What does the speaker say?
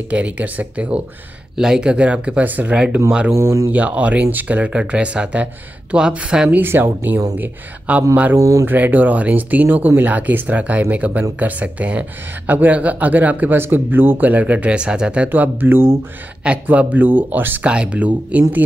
Carry कर सकते हो। लाइक अगर आपके पास रेड, मारून या ऑरेंज कलर का ड्रेस आता है तो आप फैमिली से आउट नहीं होंगे। आप मारून, रेड और ऑरेंज तीनों को मिला के इस तरह का आई मेकअप बन कर सकते हैं। अगर आपके पास कोई ब्लू कलर का ड्रेस आ जाता है तो आप blue, aqua blue और स्काई ब्लू, इन तीनों।